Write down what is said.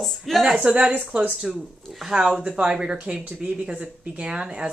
Yeah. So that is close to how the vibrator came to be, because it began as